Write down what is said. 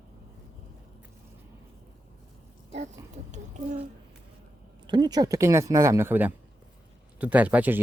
То нічого, такий на землю хай буде. Тут теж, бачиш, є.